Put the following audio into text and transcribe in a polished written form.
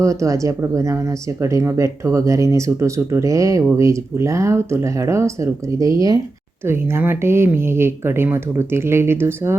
તો આજે આપણે બનાવવાનો છે કઢીમાં બેઠો વઘારીને છૂટો છૂટો રહે એવો વેજ પુલાવ. તો હેડો શરૂ કરી દઈએ. તો એના માટે મેં એક કઢીમાં થોડું તેલ લઈ લીધું છે.